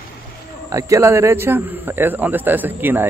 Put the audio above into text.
Aquí a la derecha es donde está esa esquina.